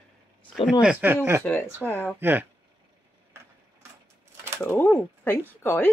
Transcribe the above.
It's got a nice feel to it as well. Yeah. Cool. Thank you, guys.